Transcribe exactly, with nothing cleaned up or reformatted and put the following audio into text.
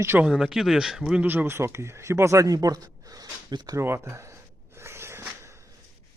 Нічого не накидаєш, бо він дуже високий. Хіба задній борт відкривати.